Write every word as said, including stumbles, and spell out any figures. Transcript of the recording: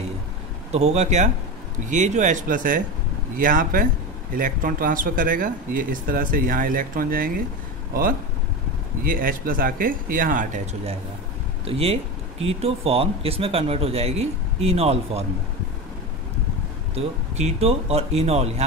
तो होगा क्या, ये जो H plus है यहाँ पे इलेक्ट्रॉन ट्रांसफ़र करेगा, ये इस तरह से यहाँ इलेक्ट्रॉन जाएंगे और ये H plus आके यहाँ अटैच हो जाएगा। तो ये कीटो फॉर्म किस में कन्वर्ट हो जाएगी, इनॉल फॉर्म में। तो कीटो और इनॉल यहाँ।